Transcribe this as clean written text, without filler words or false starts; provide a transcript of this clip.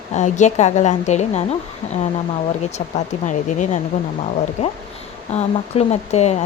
ಅಗಿಯೋಕ್ಕಾಗಲ್ಲ ಅಂತೇಳಿ ನಾನು ನಮ್ಮ ಅವ್ರಿಗೆ ಚಪಾತಿ ಮಾಡಿದ್ದೀನಿ, ನನಗೂ ನಮ್ಮ ಅವ್ರಿಗೆ. ಮಕ್ಕಳು ಮತ್ತು.